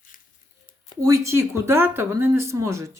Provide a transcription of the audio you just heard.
Уйти куда-то вони не зможуть.